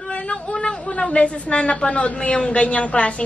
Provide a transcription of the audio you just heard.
Nung unang-unang beses na napanood mo yung ganyang klaseng